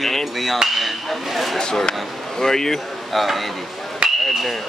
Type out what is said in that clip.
And Leon, man. Yes, sir. Who are you? Andy. All right, then.